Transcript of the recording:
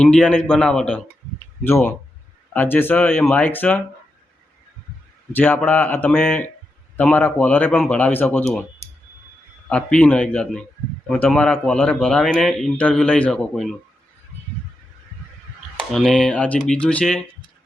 ઇન્ડિયાની જ બનાવટ. જુઓ, આ જે છે એ માઇક છે, જે આપણા આ તમે તમારા કોલરે પણ ભરાવી શકો છો. આ પિન એક જાતની, તમે તમારા કોલરે ભરાવીને ઇન્ટરવ્યૂ લઈ શકો કોઈનું. અને આ જે બીજું છે.